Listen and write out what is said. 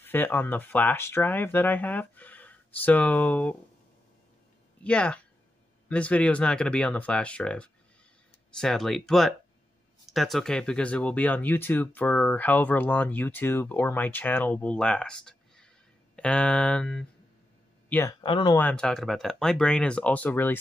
fit on the flash drive that I have. So yeah, this video is not going to be on the flash drive, sadly, but that's okay because it will be on YouTube for however long YouTube or my channel will last. And yeah, I don't know why I'm talking about that. My brain is also really